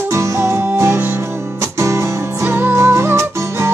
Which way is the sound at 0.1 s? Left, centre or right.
Right.